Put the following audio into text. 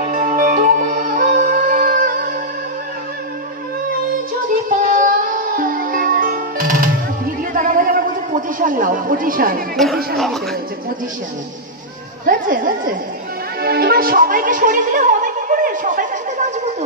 তোমায় যদি পাই। ভিডিও দাদা ভাই আবার বলছে পজিশন নাও, পজিশন, পজিশন নিতে হয়েছে, পজিশন। হয়েছে হয়েছে। এবার সবাইকে সরিয়ে দিলে হবে কি করে? সবাইকে সাথে নাচবো তো।